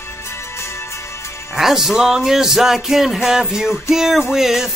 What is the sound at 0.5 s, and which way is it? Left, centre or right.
Music, left.